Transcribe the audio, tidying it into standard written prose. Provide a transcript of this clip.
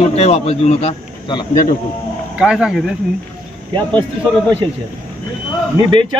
Note काही वापस देऊ नका. चला, द्या टोकून. काय सांगितलेस मी? त्या 35 रुपये बसेल सर. मी 42.